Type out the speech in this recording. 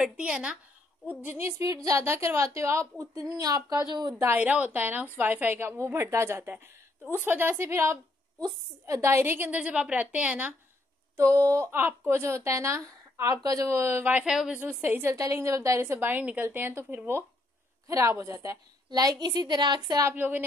बढ़ती है ना, जितनी स्पीड ज़्यादा करवाते हो आप, उतनी आपका जो दायरा होता है ना उस वाईफाई का, वो बढ़ता जाता है। तो उस वजह से फिर आप उस दायरे के अंदर जब आप रहते हैं ना, तो आपको जो होता है ना, आपका जो वाईफाई वो बिल्कुल सही चलता है, लेकिन जब आप दायरे से बाहर निकलते हैं तो फिर वो ख़राब हो जाता है। लाइक इसी तरह अक्सर आप लोगों ने।